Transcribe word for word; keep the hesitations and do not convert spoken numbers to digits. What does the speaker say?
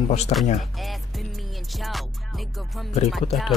Posternya. Berikut adalah.